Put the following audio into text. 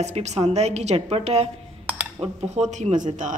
Recipe पसंद आएगी, झटपट है और बहुत ही मज़ेदार।